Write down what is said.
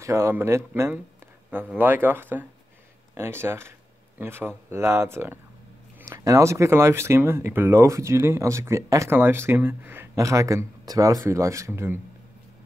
Geabonneerd bent, laat een like achter. En ik zeg in ieder geval later. En als ik weer kan livestreamen, ik beloof het jullie, als ik weer echt kan livestreamen, dan ga ik een 12 uur livestream doen.